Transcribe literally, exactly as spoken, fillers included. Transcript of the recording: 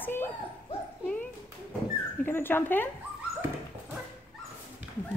See? You gonna jump in?